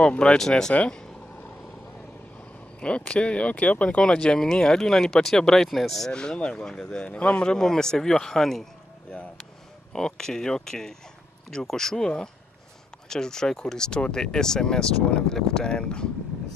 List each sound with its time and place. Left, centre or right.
0.0 s speech: centre
2.8 s speech: left; by 6.1 s centre
6.1 s speech: centre
9.9 s speech: centre